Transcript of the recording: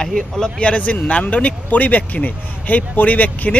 আহি অলপ ইয়াৰে যি নান্দনিক পৰিৱেশখিনি, সেই পৰিৱেশখিনিৰ।